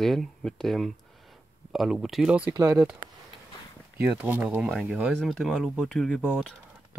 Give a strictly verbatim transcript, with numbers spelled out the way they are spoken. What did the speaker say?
Sehen, mit dem Alubutyl ausgekleidet. Hier drumherum ein Gehäuse mit dem Alubutyl gebaut.